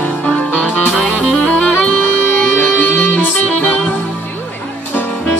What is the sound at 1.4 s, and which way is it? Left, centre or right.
Music, left.